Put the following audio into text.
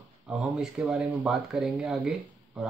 अब हम इसके बारे में बात करेंगे आगे और।